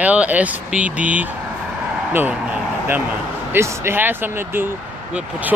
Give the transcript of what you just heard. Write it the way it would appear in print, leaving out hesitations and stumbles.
LSPD. No, that mind. It has something to do with patrol.